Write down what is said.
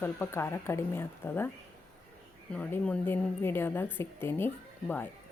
ಸ್ವಲ್ಪ ಖಾರ ಕಡಿಮೆ ಆಗ್ತದೆ ನೋಡಿ. ಮುಂದಿನ ವೀಡಿಯೋದಾಗ ಸಿಗ್ತೀನಿ. ಬಾಯ್.